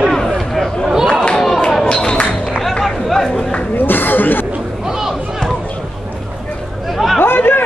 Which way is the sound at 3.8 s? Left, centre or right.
Left.